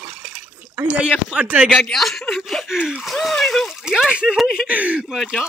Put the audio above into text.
अरे ये फट जाएगा क्या? मैं क्या?